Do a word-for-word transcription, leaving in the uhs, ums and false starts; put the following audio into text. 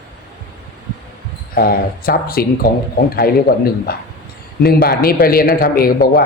ทรัพย์สินของของไทยเรียกว่าหนึ่งบาท หนึ่งบาทนี้ไปเรียนนักธรรมเอกบอกว่า